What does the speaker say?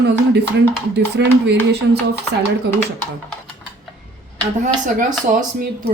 अजून different different variations of salad करू शकता. आता हा सगळा सॉस मी.